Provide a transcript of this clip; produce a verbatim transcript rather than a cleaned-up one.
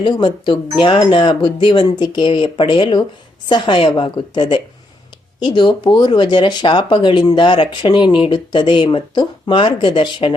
ಮತ್ತು ಜ್ಞಾನ, ಬುದ್ಧಿವಂತಿಕೆ ಪಡೆಯಲು ಸಹಾಯವಾಗುತ್ತದೆ. ಇದು ಪೂರ್ವಜರ ಶಾಪಗಳಿಂದ ರಕ್ಷಣೆ ನೀಡುತ್ತದೆ ಮತ್ತು ಮಾರ್ಗದರ್ಶನ.